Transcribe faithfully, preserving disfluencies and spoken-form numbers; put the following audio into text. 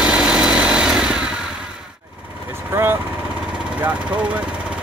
It's crunk. We got coolant.